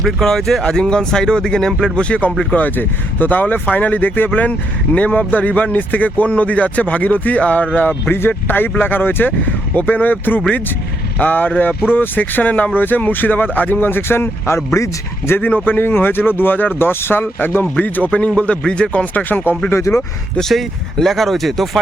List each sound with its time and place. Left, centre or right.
0.0 s speech: centre
2.6 s speech: left
15.3 s speech: left
19.7 s speech: left
20.4 s speech: centre